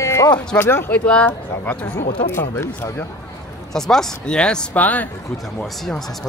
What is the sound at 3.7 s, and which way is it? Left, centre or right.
Speech, centre.